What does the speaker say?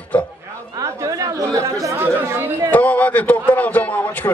Tamam hadi toptan alacağım Amaç.